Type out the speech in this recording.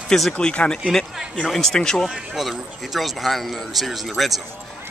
Physically kind of in it, instinctual? Well, he throws behind the receivers in the red zone.